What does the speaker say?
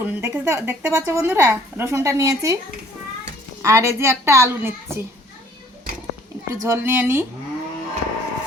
দেখতে পাচ্ছ বন্ধুরা, রসুনটা নিয়েছি। আর এই যে একটা আলু নিচ্ছি, একটু ঝোল নিয়ে নিই।